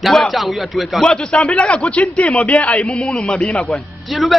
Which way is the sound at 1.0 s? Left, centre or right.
Centre.